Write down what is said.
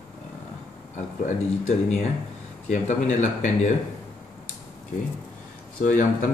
Al-Quran digital ini ya. Okay, yang pertama ini adalah pen dia. Okay. So yang pertama